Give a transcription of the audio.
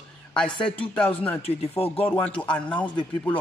I said 2024, God want to announce the people of